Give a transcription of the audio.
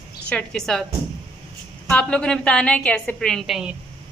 Shirt के साथ। आप लोगों ने बताना है कैसे प्रिंट है ये।